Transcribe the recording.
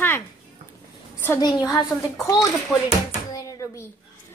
Time. So then you have something cold to put it in, so then it'll be.